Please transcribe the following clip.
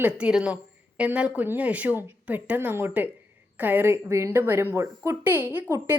എത്തിയിരുന്നു. എന്നാൽ കുഞ്ഞൈഷുവും പെട്ടെന്ന് അങ്ങോട്ട് കയറി വീണ്ടും വരുമ്പോൾ കുട്ടി, ഈ കുട്ടി.